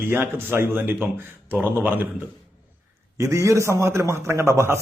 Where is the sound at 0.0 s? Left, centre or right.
Right.